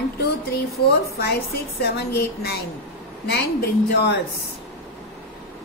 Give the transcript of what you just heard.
1 2 3 4 5 6 7 8 9. 9 brinjals.